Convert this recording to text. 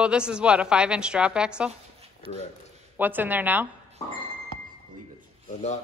So this is what, a 5-inch drop axle? Correct. What's in there now? I believe it's a